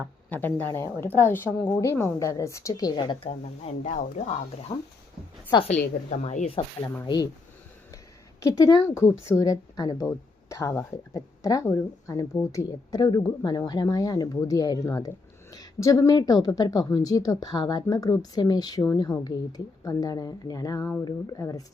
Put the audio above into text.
അപ്പം എന്താണ്, ഒരു പ്രാവശ്യം കൂടി മൗണ്ട് എവറസ്റ്റ് കീഴടക്കുക എന്നുള്ള എന്റെ ആ ഒരു ആഗ്രഹം സഫലീകൃതമായി, സഫലമായി. കിത്തന ഖൂബ്സൂരത് അനുഭവ് താ വഹ്. അപ്പം എത്ര ഒരു അനുഭൂതി, എത്ര ഒരു മനോഹരമായ അനുഭൂതിയായിരുന്നു അത്. ജബ് മേ ടോപ്പ് പർ പഹുഞ്ചി തോ ഭാവാത്മക് രൂപ് സെ മേ ശൂന്യ ഹോ ഗയി തി. അപ്പം എന്താണ്, ഞാൻ ആ ഒരു എവറസ്റ്റ്.